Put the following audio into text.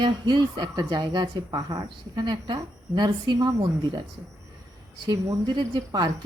Hills একটা জায়গা আছে, পাহাড়, সেখানে একটা নরসিমহা মন্দির আছে। সেই মন্দিরের যে পার্কিং।